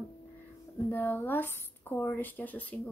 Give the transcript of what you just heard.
The last chord is just a single.